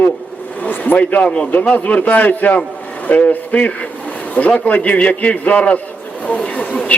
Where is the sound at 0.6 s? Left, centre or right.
Left.